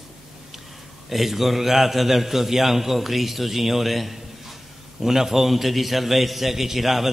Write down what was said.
È sgorgata dal tuo fianco, Cristo Signore, una fonte di salvezza che ci lava.